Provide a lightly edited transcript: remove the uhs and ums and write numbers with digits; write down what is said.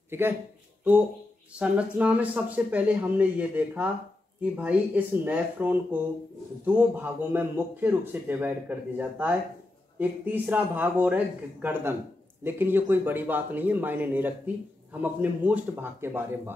ठीक है, तो संरचना में सबसे पहले हमने ये देखा कि भाई इस नेफ्रॉन को दो भागों में मुख्य रूप से डिवाइड कर दिया जाता है। एक तीसरा भाग और है गर्दन, लेकिन ये कोई बड़ी बात नहीं है, मायने नहीं रखती। हम अपने मोस्ट भाग के बारे में बात।